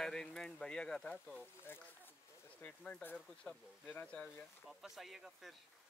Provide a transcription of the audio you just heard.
Arrangement भैया का था, तो एक स्टेटमेंट अगर कुछ आप देना चाहे भैया। वापस आइएगा फिर।